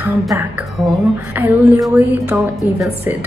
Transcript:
Come back home, I literally don't even sit.